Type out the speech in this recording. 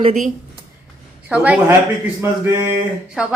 বলে দিই সবাই happy Christmas day. সবাই।